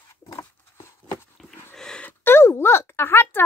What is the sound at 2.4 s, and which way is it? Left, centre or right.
Speech, left.